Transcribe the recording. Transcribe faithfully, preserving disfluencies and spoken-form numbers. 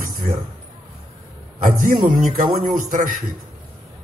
Один он никого не устрашит.